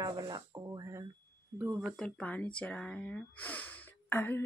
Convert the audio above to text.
वाला वो है, दो बोतल पानी चढ़ाए हैं। अभी।